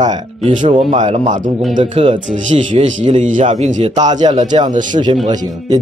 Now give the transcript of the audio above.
于是我买了马督工的课，仔细学习了一下，并且搭建了这样的视频模型。也。